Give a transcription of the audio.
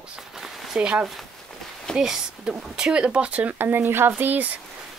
So you have this, the two at the bottom, and then you have these.